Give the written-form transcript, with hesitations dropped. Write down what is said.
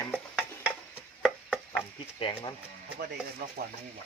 ตำพริกแกงมัน เขาบ่ได้เอิ้นว่าขั่วหนูบ่